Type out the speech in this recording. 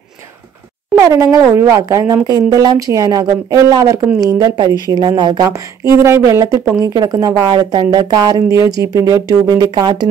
മരണങ്ങൾ ഒഴിവാക്കാൻ നമുക്ക് എന്തെല്ലാം ചെയ്യാനാകും? എല്ലാവർക്കും നീന്തൽ പരിശീലനം നൽകാം. ഇതിനായി വെള്ളത്തിൽ പൊങ്ങിക്കിടക്കുന്ന വാഴത്തണ്ട്, കാറിന്റെയോ ജീപ്പിന്റെയോ ട്യൂബിന്റെ കാറ്റ്